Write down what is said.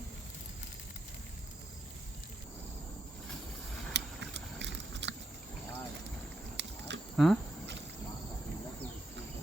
Hah?